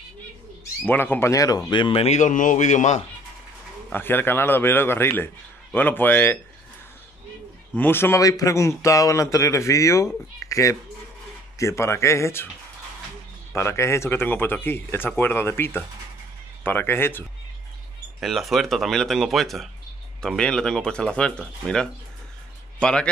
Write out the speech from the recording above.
Buenas compañeros, bienvenidos a un nuevo vídeo más aquí al canal de Aviario Carriles. Bueno, pues muchos me habéis preguntado en anteriores vídeos que para qué es esto. ¿Para qué es esto que tengo puesto aquí? Esta cuerda de pita. ¿Para qué es esto? En la suelta también la tengo puesta. También la tengo puesta en la suelta. Mirad. ¿Para qué?